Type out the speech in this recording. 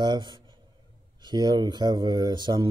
Here we have some